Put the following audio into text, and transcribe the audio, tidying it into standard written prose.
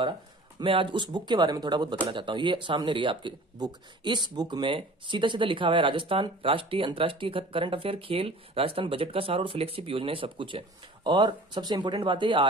मैं आज उस बुक के बारे में थोड़ा बहुत बताना चाहता हूँ। ये सामने रही आपकी बुक। इस बुक में सीधा सीधा लिखा हुआ है राजस्थान, राष्ट्रीय अंतर्राष्ट्रीय करंट अफेयर, खेल, राजस्थान बजट का सार और फ्लैगशिप योजनाएं, सब कुछ है। और सबसे इंपॉर्टेंट बात है।